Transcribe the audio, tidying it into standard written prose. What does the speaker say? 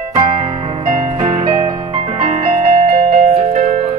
(no speech)